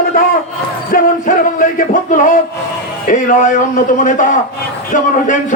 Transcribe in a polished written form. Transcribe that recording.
নেতা যেমন শেরে বাংলা ফজলুল হক, এই লড়াইয়ের অন্যতম নেতা যেমন হোসেন।